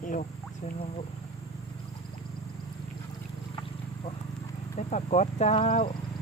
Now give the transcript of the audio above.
ยกเจ้า ได้ปลากดเจ้า